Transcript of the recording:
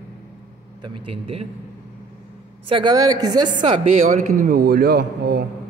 Tá me entendendo? Se a galera quiser saber, olha aqui no meu olho, ó. Ó.